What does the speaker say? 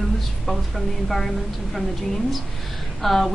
Both from the environment and from the genes.